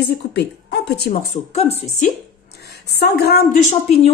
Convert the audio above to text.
Les ai coupés en petits morceaux comme ceci. 100 g de champignons.